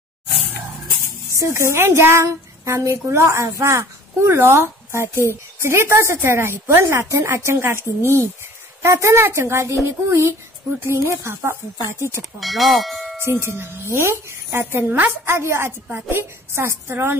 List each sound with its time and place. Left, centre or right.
1.3 s a woman's voice: right
12.4 s speech: centre
13.2 s a woman's voice: right